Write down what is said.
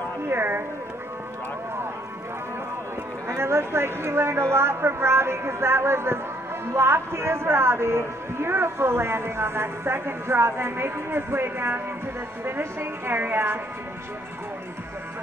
Here. And it looks like he learned a lot from Robbie because that was as lofty as Robbie. Beautiful landing on that second drop and making his way down into this finishing area.